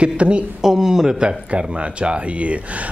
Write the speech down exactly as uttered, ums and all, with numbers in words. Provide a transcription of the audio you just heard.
कितनी उम्र तक करना चाहिए?